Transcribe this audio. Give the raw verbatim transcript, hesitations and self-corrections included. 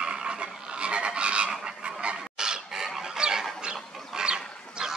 (no speech)